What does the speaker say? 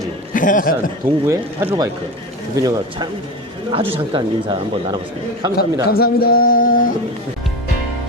울산 동구의 하드로바이크 대표님과 아주 잠깐 인사 한번 나눠봤습니다. 감사합니다. 감사합니다.